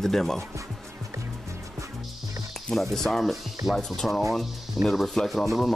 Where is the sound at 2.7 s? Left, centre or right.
Centre.